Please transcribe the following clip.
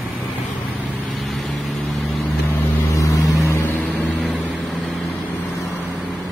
(no speech)